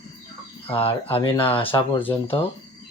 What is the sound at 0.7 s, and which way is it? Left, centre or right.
Speech, centre.